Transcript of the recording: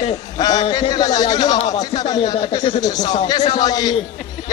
Ketelä ja Jylhä ovat sitä mieltä, että kysymyksessä on kesälaji.